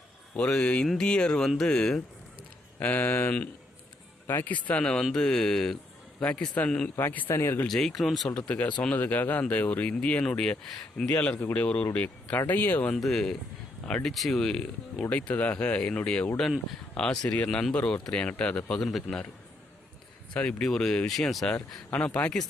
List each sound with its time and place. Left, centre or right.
0.3 s speech: centre
2.7 s speech: left
7.3 s speech: left
7.7 s speech: centre
8.4 s speech: centre
13.0 s speech: centre
15.1 s speech: centre
20.3 s speech: centre
21.8 s speech: centre